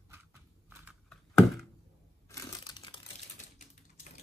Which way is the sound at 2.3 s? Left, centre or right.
Centre.